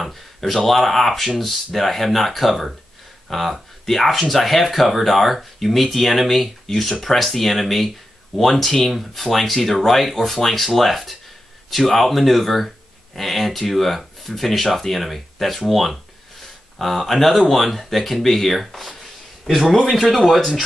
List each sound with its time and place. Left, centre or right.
0.1 s speech: centre
8.9 s speech: centre
11.7 s speech: centre
12.0 s speech: centre
16.7 s speech: centre